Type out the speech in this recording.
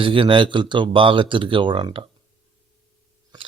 రాజకీయ నాయకులతో బాగా తిరిగేవాడంట.